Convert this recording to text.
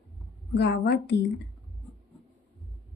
गावातील.